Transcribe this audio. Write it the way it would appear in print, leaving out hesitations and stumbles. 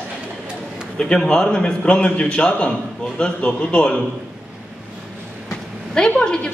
Таким гарним і скромним дівчатам Бог дасть добру долю. Дай Боже.